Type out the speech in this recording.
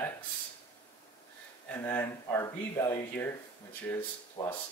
X, and then our b value here, which is plus